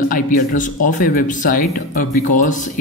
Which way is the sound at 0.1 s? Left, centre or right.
Left.